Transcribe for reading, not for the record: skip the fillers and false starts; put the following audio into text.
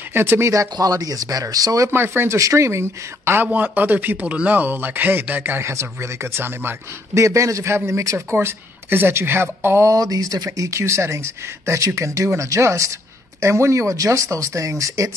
And to me, that quality is better. So if my friends are streaming, I want other people to know, like, hey, that guy has a really good sounding mic. The advantage of having the Mixr, of course, is that you have all these different EQ settings that you can do and adjust. And when you adjust those things, it